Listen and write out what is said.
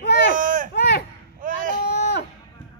Weh, weh. Aduh.